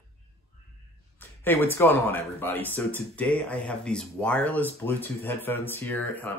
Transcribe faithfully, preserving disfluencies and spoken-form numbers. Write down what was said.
Hey, what's going on, everybody? So today I have these wireless Bluetooth headphones here, and I'm